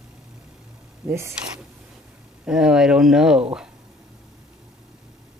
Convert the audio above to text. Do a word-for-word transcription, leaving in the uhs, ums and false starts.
This, oh, I don't know.